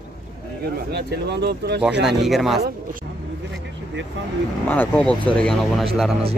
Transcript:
20. Telefonda olib turasiz. Boshidan 20. Mana Cobalt so'ragan obunachilarimizga.